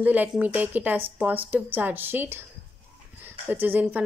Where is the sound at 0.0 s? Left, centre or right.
Right.